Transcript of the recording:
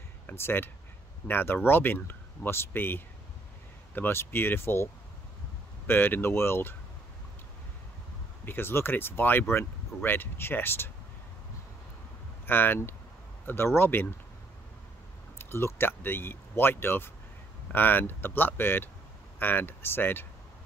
and said, "Now the robin must be the most beautiful bird in the world, because look at its vibrant red chest." And the robin looked at the white dove and the blackbird and said,